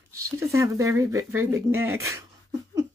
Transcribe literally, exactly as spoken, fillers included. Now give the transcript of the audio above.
She doesn't have a very, very big neck.